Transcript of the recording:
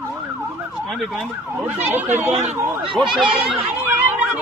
రండి, రండి. Road side రండి. రోడ్ సైడ్ రండి.